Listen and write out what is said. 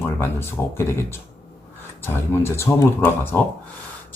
걸 만들 수가 없게 되겠죠. 자, 이 문제 처음으로 돌아가서.